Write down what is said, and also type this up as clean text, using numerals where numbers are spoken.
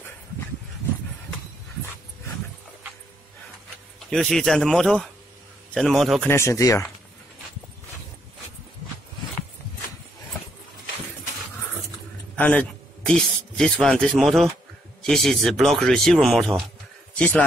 You see that motor? That motor connection there. And this motor, this is the block receiver motor. This line.